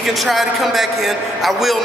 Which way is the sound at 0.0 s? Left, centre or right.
Centre.